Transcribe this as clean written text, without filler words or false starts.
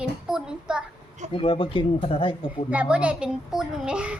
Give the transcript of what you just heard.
เป็นปุ่นตัว นี่รวยบ่เก่งภาษาไทยกับปุ่น แล้วบ่ได้เป็นปุ่นแหม